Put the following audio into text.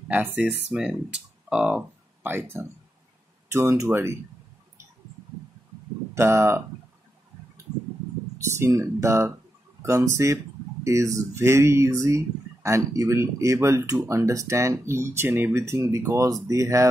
Assessment of Python. Don't worry, the concept is very easy and you will able to understand each and everything because they have.